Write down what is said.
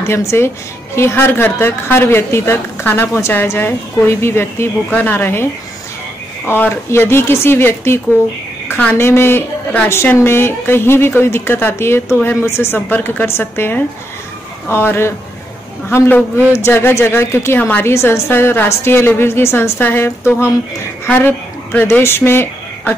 माध्यम से कि हर घर तक, हर व्यक्ति तक खाना पहुंचाया जाए, कोई भी व्यक्ति भूखा ना रहे। और यदि किसी व्यक्ति को खाने में, राशन में कहीं भी कोई दिक्कत आती है तो वह मुझसे संपर्क कर सकते हैं। और हम लोग जगह जगह, क्योंकि हमारी संस्था राष्ट्रीय लेवल की संस्था है, तो हम हर प्रदेश में।